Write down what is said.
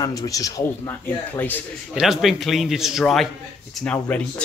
Which is holding that in place. It has been cleaned, it's dry, it's now ready.